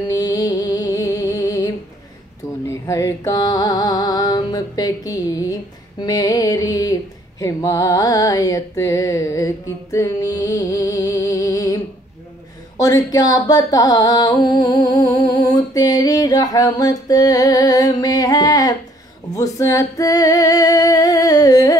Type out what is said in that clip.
तूने हर काम पे की मेरी हिमायत कितनी। और क्या बताऊं तेरी रहमत में है वुसअत।